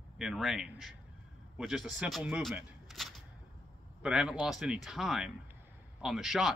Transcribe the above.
in range with just a simple movement. But I haven't lost any time on the shot.